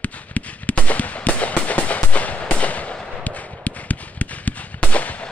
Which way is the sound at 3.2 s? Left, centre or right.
Left.